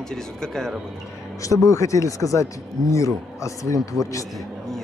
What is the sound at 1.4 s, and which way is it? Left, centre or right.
Speech, left.